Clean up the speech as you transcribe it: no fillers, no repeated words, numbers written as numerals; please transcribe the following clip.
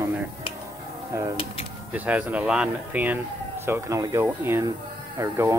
On there. This has an alignment pin, so it can only go in or go